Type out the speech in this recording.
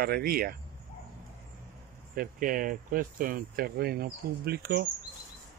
Via, perché questo è un terreno pubblico.